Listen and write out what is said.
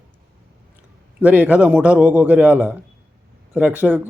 जर एखादा मोठा रोग वगैरे आला तर